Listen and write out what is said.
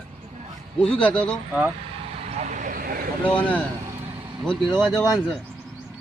હું શું કહેતો હતો? હા. આપણે ઓને લોન તેડવા જવાનું છે.